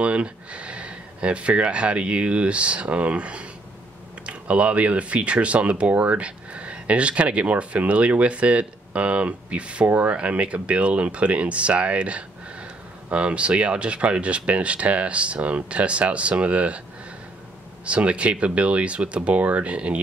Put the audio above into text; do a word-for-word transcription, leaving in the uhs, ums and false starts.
And figure out how to use um, a lot of the other features on the board and just kind of get more familiar with it um, before I make a build and put it inside. Um, so yeah, I'll just probably just bench test, um, test out some of the some of the capabilities with the board and